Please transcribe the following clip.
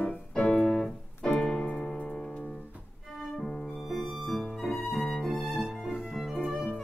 (no speech)